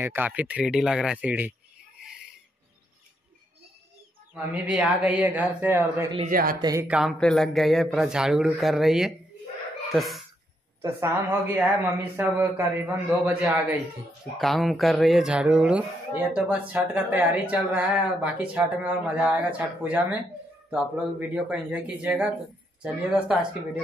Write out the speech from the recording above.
काफ़ी 3D लग रहा है सीढ़ी। मम्मी भी आ गई है घर से और देख लीजिए आते ही काम पे लग गई है, पूरा झाड़ू उड़ू कर रही है। तो शाम हो गया है, मम्मी सब करीबन 2 बजे आ गई थी, तो काम वाम कर रही है झाड़ू उड़ू। ये तो बस छठ का तैयारी चल रहा है, बाकी छठ में और मज़ा आएगा छठ पूजा में। तो आप लोग वीडियो को एंजॉय कीजिएगा। तो चलिए दोस्तों आज की वीडियो।